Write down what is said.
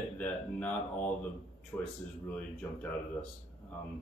That not all the choices really jumped out at us.